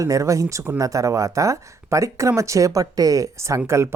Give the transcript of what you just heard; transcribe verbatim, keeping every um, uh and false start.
నిర్వహించుకున్న తర్వాత పరిక్రమ చేపట్టే సంకల్పం.